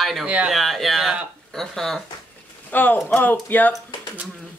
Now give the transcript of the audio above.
I know. Yeah. Uh-huh. Oh, yep.